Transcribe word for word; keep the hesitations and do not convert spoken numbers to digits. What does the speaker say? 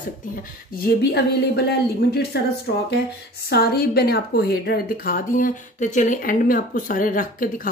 सकती हैं। ये भी अवेलेबल है, लिमिटेड सारा स्टॉक है। सारे मैंने आपको हेयर ड्रायर दिखा दिए हैं, तो चलें एंड में आपको सारे रख के दिखा।